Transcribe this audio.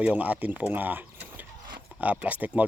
Yung atin pong plastic mulch.